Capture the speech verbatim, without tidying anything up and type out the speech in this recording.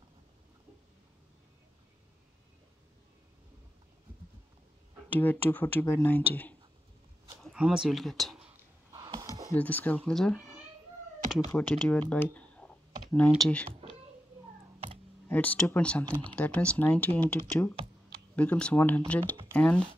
Divide two forty by ninety. How much you will get? Use this calculator. two forty divided by ninety, it's two point something. That means ninety into two becomes one hundred and